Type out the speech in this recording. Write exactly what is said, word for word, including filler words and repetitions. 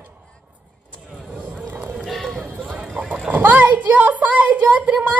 Pai Jio Sai Jio.